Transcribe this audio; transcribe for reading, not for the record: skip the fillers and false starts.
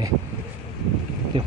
で、